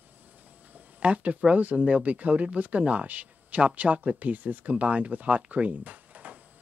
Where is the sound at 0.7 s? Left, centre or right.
Right.